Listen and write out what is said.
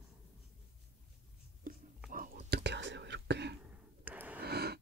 와, 어떻게 하세요, 이렇게?